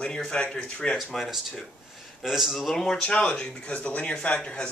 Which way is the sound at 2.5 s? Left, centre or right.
Centre.